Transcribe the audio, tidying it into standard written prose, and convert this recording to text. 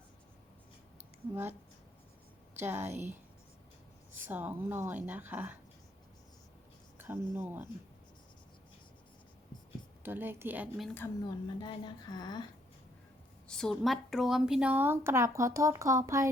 วัดใจ สองหน่อยนะคะ คำนวณ ตัวเลขที่แอดมินคำนวณมาได้นะคะ สูตรมัดรวมพี่น้องกราบขอโทษขออภัย